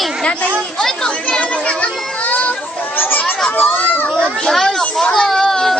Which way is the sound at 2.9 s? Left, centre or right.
Left.